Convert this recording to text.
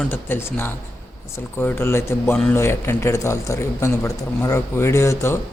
ఉంటుంది తెలిసిన. అసలు కోవిడ్ వాళ్ళు అయితే బండ్లు ఎట్టంటే తోలుతారు, ఇబ్బంది పడతారు. మరొక వీడియోతో.